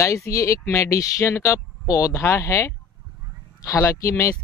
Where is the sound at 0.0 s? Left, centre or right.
Left.